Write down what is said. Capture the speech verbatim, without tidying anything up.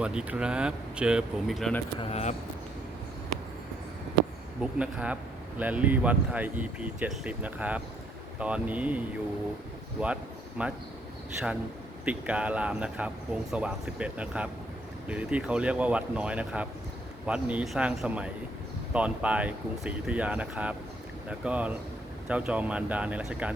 วัสดีครับ เจอผมอีกแล้วนะครับ บุ๊กนะครับแรลลี่วัดไทย อี พี เจ็ดสิบ นะครับ ตอนนี้อยู่วัดมัชชันติการามนะครับ วงสว่าง สิบเอ็ด นะครับ หรือที่เขาเรียกว่าวัดน้อยนะครับ วัดนี้สร้างสมัยตอนปลายกรุงศรีอยุธยานะครับ แล้วก็เจ้าจอมมารดาในรัชกาล